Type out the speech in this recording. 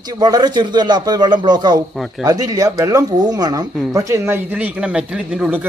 വളരെ ചെറുതല്ല, അപ്പൊ വെള്ളം ബ്ലോക്ക് ആവും. അതില്ല, വെള്ളം പോവും വേണം. പക്ഷെ എന്നാൽ ഇതിലിരിക്കുന്ന മെറ്റൽ ഇതിന്റെ ഉള്ളിൽ.